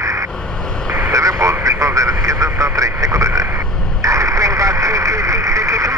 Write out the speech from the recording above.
Livre pouso, pistão 0 esquerda, TAM 3520. Springbok 226, keep.